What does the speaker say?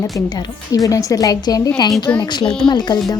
తింటారు. ఈ వీడియో నచ్చితే లైక్ చేయండి. Thank you. Next వ్లాగ్తో మళ్ళీ కలుద్దాం.